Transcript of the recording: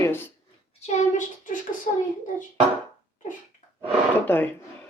Jest. Chciałem jeszcze troszkę soli dać. Troszeczkę. To daj.